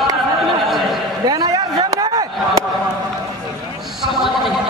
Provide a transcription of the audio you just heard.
देना यार सामने।